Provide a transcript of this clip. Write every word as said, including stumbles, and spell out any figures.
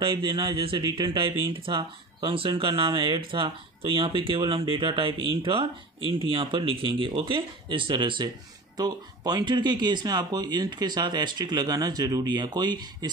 Type देना है, जैसे return type int था, फंक्शन का नाम ऐड था, तो यहाँ पे केवल हम data type int और इंट यहाँ पर लिखेंगे। ओके, इस तरह से। तो पॉइंटर के केस में आपको इंट के साथ एस्ट्रिक लगाना ज़रूरी है। कोई।